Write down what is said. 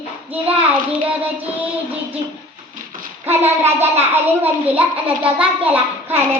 जिरा जिर जी जी जी. खानान राजाला आलिंगन दिलं आणि दगा केला. खान.